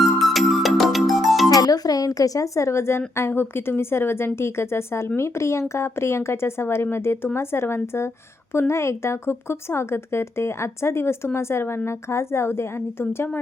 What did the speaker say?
Hello friend, कशा सर्वजण? I hope की तुम्ही सर्वजण ठीकच असाल. मी प्रियंका, प्रियंकाच्या सवारीमध्ये तुम्हा सर्वांचं पुन्हा एकदा खूप खूप स्वागत करते. आजचा दिवस तुम्हा सर्वांना खास जाऊ दे आणि तुमच्या.